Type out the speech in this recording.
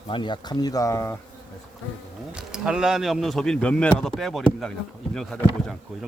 많이 약합니다. 산란이 없는 소비는 몇 매라도 빼버립니다. 그냥 인정사정 보지 않고 이런.